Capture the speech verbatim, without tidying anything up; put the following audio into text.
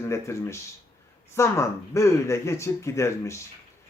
Dinletirmiş. Zaman böyle geçip gidermiş.